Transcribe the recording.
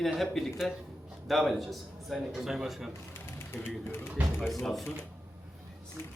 Yine hep birlikte devam edeceğiz. Sayın Ekrem. Sayın Başkan, tebrik ediyorum. Hayırlı olsun.